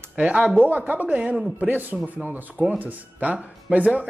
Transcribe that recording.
A Gol acaba ganhando no preço no final das contas, tá? Mas é